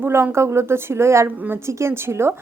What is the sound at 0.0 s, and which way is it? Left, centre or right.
A woman's voice, right.